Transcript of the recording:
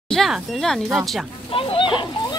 等一下，等一下，你再讲。